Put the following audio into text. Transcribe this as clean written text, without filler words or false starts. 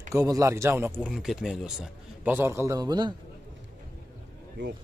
Cobaltlarga ja unaqa urinib ketmaydi, do'stlar. Bozor qildimi buni? Yo'q.